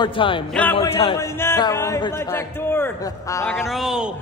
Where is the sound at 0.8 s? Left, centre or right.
Centre.